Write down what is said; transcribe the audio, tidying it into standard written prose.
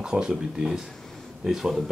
Cost will be this. This for the